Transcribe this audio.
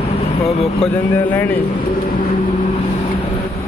ଓ ଭୋକ ଯେମିତି ହେଲାଣି।